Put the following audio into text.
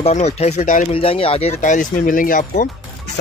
98 28 के टायर मिल जाएंगे। आगे के टायर इसमें मिलेंगे आपको।